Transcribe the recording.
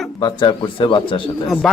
বাচ্চা করছে, বাচ্চার সাথে।